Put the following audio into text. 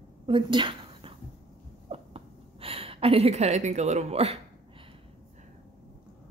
Look down a little. I need to cut, I think, a little more.